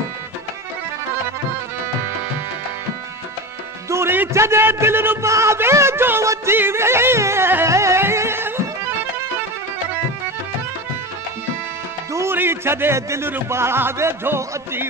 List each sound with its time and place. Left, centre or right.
3.9 s music: right
12.1 s music: right
12.4 s speech: right